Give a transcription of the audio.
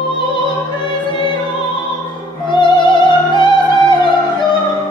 (no speech)